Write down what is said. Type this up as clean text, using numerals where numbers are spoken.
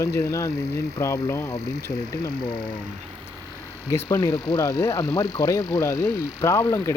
குறைஞ்சதுன்னா அந்த engine problem அப்படின்னு சொல்லிட்டு நம்ம கெஸ் பண்ணிடக்கூடாது. அந்த மாதிரி குறையக்கூடாது, ப்ராப்ளம் கிடையாது.